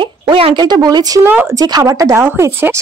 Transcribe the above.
ওই আঙ্কেলটা বলেছিল যে খাবারটা দেওয়া হয়েছে।